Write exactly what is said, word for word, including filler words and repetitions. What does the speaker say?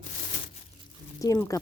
จิ้มกับ